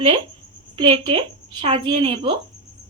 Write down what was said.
প্লেটে সাজিয়ে নেব।